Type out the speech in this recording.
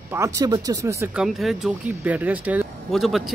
5-6 बच्चे उसमें से कम थे जो कि बेड रेस्ट है। वो जो बच्चे।